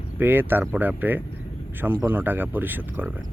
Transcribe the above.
পেয়ে তারপরে আপনি সম্পূর্ণ টাকা পরিশোধ করবেন।